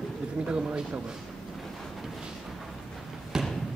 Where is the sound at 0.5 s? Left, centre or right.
Right.